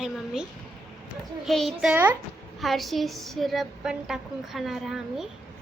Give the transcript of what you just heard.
आहे मम्मी. हे इथं हर्षी सिरप पण टाकून खाणार आहे आम्ही.